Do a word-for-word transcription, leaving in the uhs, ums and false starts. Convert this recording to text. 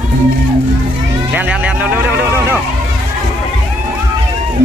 แล่นแล่นแล่นเร็วเร็วเร็วเร็วเร็วเร็ว